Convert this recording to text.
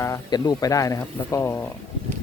เปลี่ยนรูปไปได้นะครับ แล้วก็